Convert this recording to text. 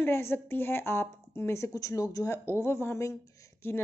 रह सकती है। आप में से कुछ लोग जो है ओवरवार्मिंग की।